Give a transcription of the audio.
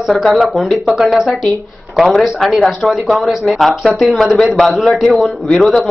सरकारला कोंडीत पकडण्यासाठी काँग्रेस आणि राष्ट्रवादी काँग्रेसने आपसातील मतभेद बाजूला ठेवून विरोधक.